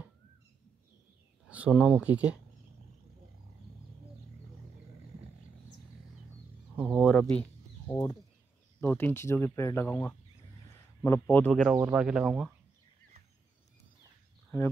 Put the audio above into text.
सोनामुखी के। और अभी और 2-3 चीज़ों के पेड़ लगाऊंगा, मतलब पौध वगैरह और ला के लगाऊंगा।